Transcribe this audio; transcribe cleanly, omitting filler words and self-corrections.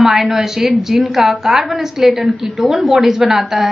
Amino acid जिनका carbon skeleton ketone bodies बनाता है।